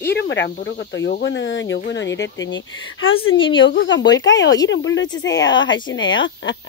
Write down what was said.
이름을 안 부르고 또 요거는 요거는 이랬더니 하우스님 요거가 뭘까요? 이름 불러주세요 하시네요.